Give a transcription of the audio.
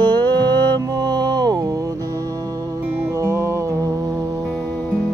모든 것.